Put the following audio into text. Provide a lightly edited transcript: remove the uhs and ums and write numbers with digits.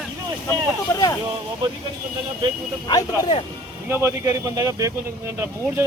ನಮ್ಗೆ ಗೊತ್ತು, ಬರ್ರಿ. ಒಬ್ಬ ಅಧಿಕಾರಿ ಬಂದಾಗ ಬೇಕು ಅಂತ ಆಯ್ತು, ಬರ್ರಿ. ಇನ್ನೊಬ್ಬ ಅಧಿಕಾರಿ ಬಂದಾಗ ಬೇಕು ಅಂತ ಕುತ್ಕೊಂಡ್ರೆ ಮೂರ್ ಜನ.